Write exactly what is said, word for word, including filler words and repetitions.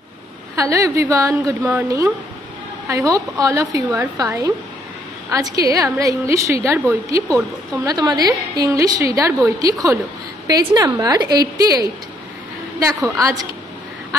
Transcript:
Hello everyone, good morning. I hope all of you are fine. আজকে আমরা English reader বইটি পড়ব। তোমরা তোমাদের ইংলিশ রিডার বইটি খোলো, page number eighty eight. দেখো, আজ।